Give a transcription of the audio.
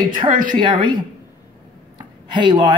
A tertiary halide.